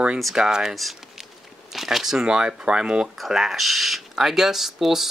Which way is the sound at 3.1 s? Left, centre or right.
Centre.